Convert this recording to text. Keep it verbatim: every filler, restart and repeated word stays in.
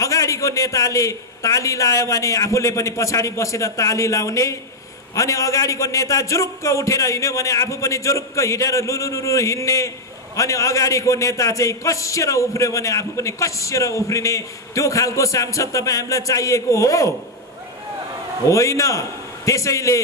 अगाडिको नेताले ताली लायो भने आफूले पनि पछाडि बसेर ताली लाउने, अनि अगाडिको नेता जुरुक्क उठेर हिँड्यो भने आफू पनि जुरुक्क हिँडेर लुलुलुलु हिँड्ने, अनि अगाडिको नेता चाहिँ कसिएर उफ्रियो भने आफू पनि कसिएर उफ्रिने, त्यो खालको सांसद तपाईँ हामीलाई चाहिएको हो होइन। त्यसैले।